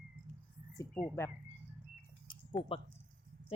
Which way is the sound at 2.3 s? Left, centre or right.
Left.